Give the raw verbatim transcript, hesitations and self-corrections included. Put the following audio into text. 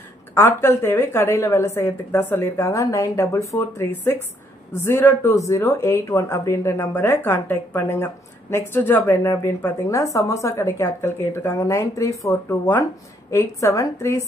ஆட்கள் தேவை, கடையில் வேலை செய்யறதுக்கு தான் சொல்லியிருக்காங்க. Nine double four three six zero two zero eight one அப்படின்ற நம்பரை கான்டாக்ட் பண்ணுங்க. நெக்ஸ்ட் ஜாப் என்ன அப்படின்னு பார்த்தீங்கன்னா, சமோசா கடைக்கு ஆட்கள் கேட்டிருக்காங்க. Nine three four two one eight seven three.